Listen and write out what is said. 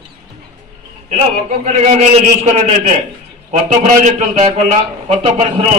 ఇలా ఒక్కొక్కటిగా కానీ చూసుకున్నట్టయితే కొత్త ప్రాజెక్టులు తేకుండా, కొత్త పరిశ్రమలు.